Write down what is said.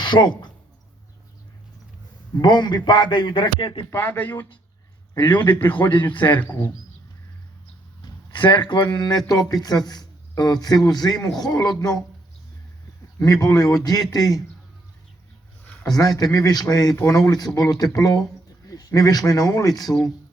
Шок. Бомби падають, ракети падають, люди приходять у церкву. Церква не топиться цілу зиму, холодно. Ми були одіті. А знаєте, ми вийшли, бо на вулицю було тепло. Ми вийшли на вулицю.